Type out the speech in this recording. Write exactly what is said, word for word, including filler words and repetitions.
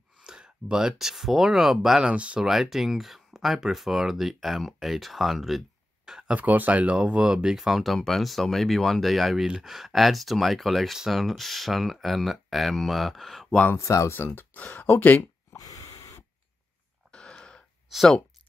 But for uh, balanced writing, I prefer the M eight hundred. Of course, I love uh, big fountain pens, so maybe one day I will add to my collection an M one thousand. Okay, so.